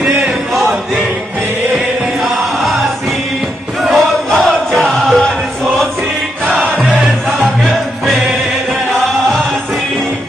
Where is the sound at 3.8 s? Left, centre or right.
Centre.